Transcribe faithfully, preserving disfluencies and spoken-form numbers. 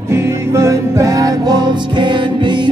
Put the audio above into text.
Even bad wolves can be.